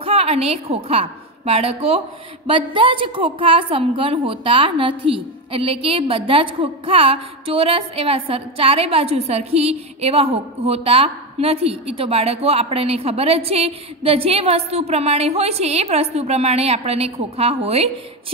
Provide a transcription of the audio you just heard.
અને ખોખા. બાળકો, બધા જ ખોખા સમઘન હોતા નથી, એટલે કે બધા જ ખોખા ચોરસ એવા ચારે બાજુ સરખી એવા હોતા નથી. એ તો બાળકો આપણને ખબર જ છે, જે વસ્તુ પ્રમાણે હોય છે એ વસ્તુ પ્રમાણે આપણને ખોખા હોય.